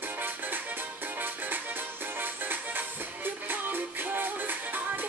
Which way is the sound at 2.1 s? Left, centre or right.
Right.